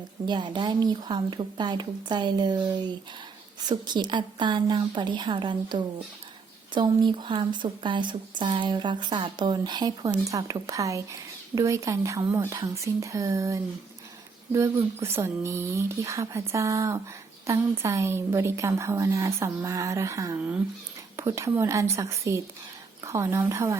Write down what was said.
อย่าได้มีความทุกข์กายทุกข์ใจเลย Sukhī attānaṃ pariharantu. จงมีความสุขกายสุขใจ รักษาตนให้พ้นจากทุกข์ภัยด้วยกันทั้งหมดทั้งสิ้นเทอญ ด้วยบุญกุศลนี้ที่ข้าพเจ้าตั้งใจบริกรรมภาวนาสัมมาอรหัง พุทธมนต์อันศักดิ์สิทธิ์ ขอน้อมถวาย